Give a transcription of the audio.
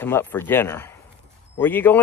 Come up for dinner. Where you going?